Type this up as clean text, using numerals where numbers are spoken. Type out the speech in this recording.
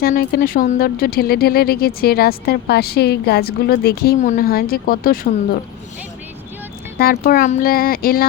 যেন এখানে সৌন্দর্য ঢেলে ঢেলে রেখেছে। রাস্তার পাশে গাছগুলো দেখেই মনে হয় যে কত সুন্দর। তারপর আমরা এলাম।